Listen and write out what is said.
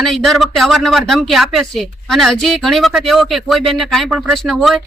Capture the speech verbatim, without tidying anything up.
અને ઈ દર વખતે અવારનવાર ધમકી આપે છે. અને હજી ઘણી વખત એવો કે કોઈ બેનને કાંઈ પણ પ્રશ્ન હોય.